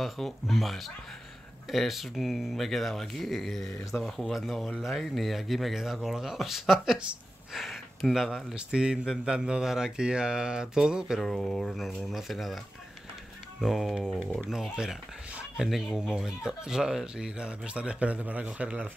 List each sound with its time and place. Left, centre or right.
0.0 s speech: centre
8.5 s speech: centre
11.1 s speech: centre
13.6 s speech: centre; by 18.9 s right